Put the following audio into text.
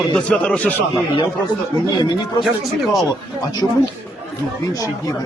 До свята Рош ха-Шана. Ні, я просто ні, мені просто цікаво. А чому, ну, в інші дні?